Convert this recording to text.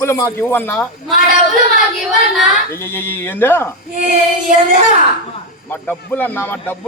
మాకు ఇవ్వన్నా. మా డబ్బులు మాకు ఇవ్వన్నా. ఏందా? మా డబ్బులన్నా, మా డబ్బులు.